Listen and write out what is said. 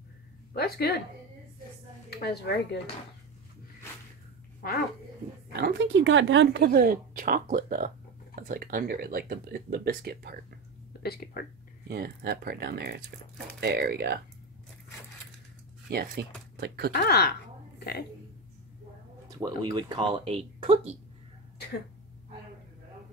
That's good. That's very good. Wow. I don't think you got down to the chocolate, though. That's like under it, like the biscuit part. The biscuit part? Yeah, that part down there. It's there we go. Yeah, see? It's like cookie. Ah, okay. It's what we would call a cookie.